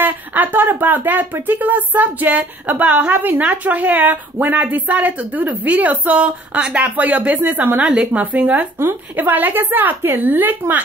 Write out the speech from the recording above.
I thought about that particular subject about having natural hair when I decided to do the video. So that for your business, I'm gonna lick my fingers. If I like I said, I can lick my